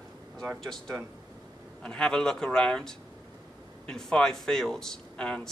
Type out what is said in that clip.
as I've just done, and have a look around in 5 fields and